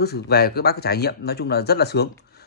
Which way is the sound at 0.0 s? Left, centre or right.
Left.